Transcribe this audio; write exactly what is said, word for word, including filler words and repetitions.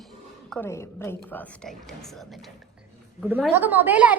കുറേ breakfast items വന്നിട്ടുണ്ട്. Good morning. Mobile.